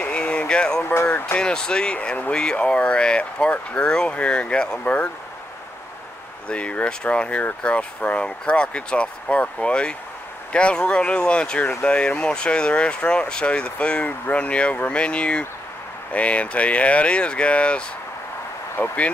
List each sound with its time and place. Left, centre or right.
0.0 s a sound: left
1.4 s speech: centre
2.0 s speech: left
2.3 s speech: centre
6.5 s speech: left
18.8 s speech: left